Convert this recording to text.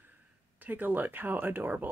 Take a look how adorable.